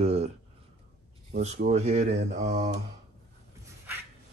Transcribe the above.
Good. Let's go ahead and